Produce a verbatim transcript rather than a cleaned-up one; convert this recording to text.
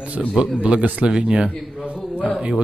Благословения. И вот.